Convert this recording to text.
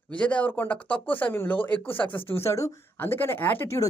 విజయ్ దేవరకొండ తక్కువ సమయంలో ఎక్కువ సక్సెస్ చూశాడు. అందుకనే యాటిట్యూడ్.